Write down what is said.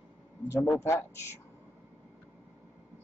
Jumbo patch.